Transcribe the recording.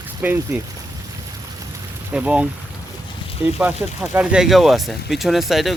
Expensive. এবং এই পাশে থাকার জায়গাও আছে, পিছনের সাইডেও।